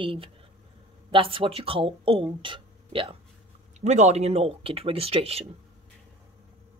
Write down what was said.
That's what you call old. Yeah. Regarding an orchid registration.